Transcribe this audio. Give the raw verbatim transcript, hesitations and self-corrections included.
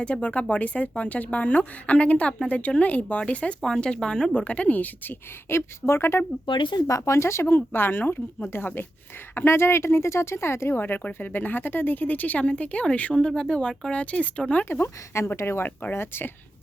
সাইজের বোরকা, body size পঞ্চাশ বাহান্ন। আমরা কিন্তু আপনাদের জন্য এই বডি সাইজ পঞ্চাশ বাহান্নর বোরকাটা নিয়ে এসেছি। এই বোরকাটার বডি সাইজ পঞ্চাশ এবং বাহান্নর মধ্যে হবে। আপনারা যারা এটা নিতে চাচ্ছেন, তাড়াতাড়ি অর্ডার করে ফেলবেন। হাতাটা দেখে দিচ্ছি সামনে থেকে, অনেক সুন্দরভাবে ওয়ার্ক করা আছে, স্টোন ওয়ার্ক এবং এমব্রয়ডারি ওয়ার্ক করা আছে।